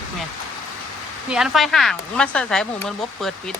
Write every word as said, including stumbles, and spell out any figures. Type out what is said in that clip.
เนี่ย นี่อันไฟห่างมาใส่สายหมูมันบบเปิดปิด